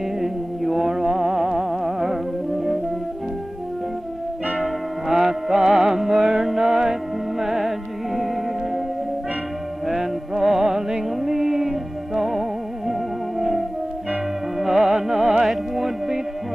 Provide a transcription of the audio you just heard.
In your arms. A summer night's magic enthralling me so, the night would be.